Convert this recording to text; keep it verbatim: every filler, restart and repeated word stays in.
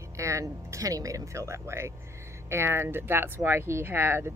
And Kenny made him feel that way. And that's why he had